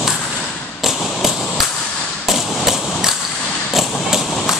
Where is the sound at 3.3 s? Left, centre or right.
Centre.